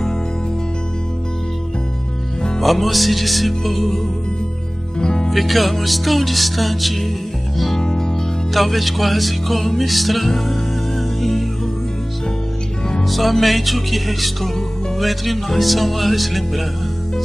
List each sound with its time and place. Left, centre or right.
2.6 s music: centre
4.9 s music: left
5.3 s music: centre
7.8 s music: left
8.5 s music: centre
13.0 s music: centre